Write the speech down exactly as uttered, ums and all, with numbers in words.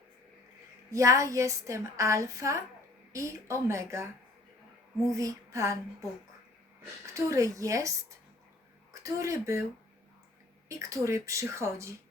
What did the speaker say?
Ja jestem Alfa i Omega, mówi Pan Bóg, który jest, który był i który przychodzi.